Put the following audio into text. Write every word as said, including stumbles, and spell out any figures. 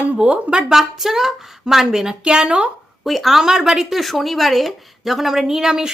মানবো, বাট বাচ্চারা মানবে না। কেন? ওই আমার বাড়িতে শনিবারে যখন আমরা নিরামিষ।